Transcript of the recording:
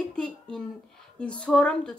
Hin sooramtu.